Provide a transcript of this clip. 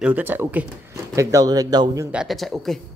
Đều test chạy ok. Gạch đầu rồi gạch đầu nhưng đã test chạy ok.